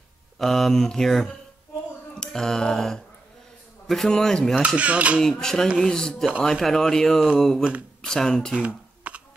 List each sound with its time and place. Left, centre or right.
0.4 s mantra: centre
2.1 s a sound: centre
3.8 s a man's voice: centre
4.1 s speech: centre
4.6 s speech: right
5.2 s speech: centre
7.3 s mantra: centre
8.0 s speech: centre
8.5 s a sound: right